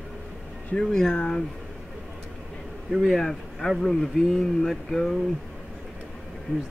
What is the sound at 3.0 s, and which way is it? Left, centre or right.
Speech, centre.